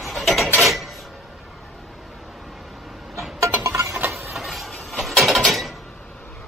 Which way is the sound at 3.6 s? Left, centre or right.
Right.